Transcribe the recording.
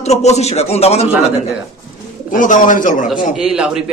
মাত্র 2500 টাকা, কোনো দামাদামি চলবে না, কোনো দামাদামি চলবে না। এই লাহোরি।